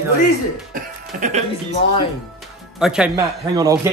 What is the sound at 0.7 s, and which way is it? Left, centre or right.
Speech, right.